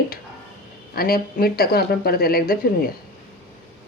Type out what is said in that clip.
आणि मीठ टाकून आपण परत याला एकदा फिरूया.